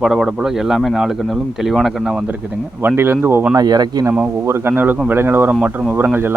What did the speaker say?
படபடப்பில் எல்லாமே 4 கன்றுகளும் தெளிவான கண்ணாக வந்திருக்குதுங்க. வண்டியிலேருந்து ஒவ்வொன்றா இறக்கி நம்ம ஒவ்வொரு கன்றுகளுக்கும் விலை நிலவரம் மற்றும் விவரங்கள் எல்லாம்.